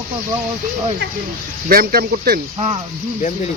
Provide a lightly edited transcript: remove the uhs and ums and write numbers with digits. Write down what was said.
ব্যায়াম ট্যায়াম করতেন? হ্যাঁ।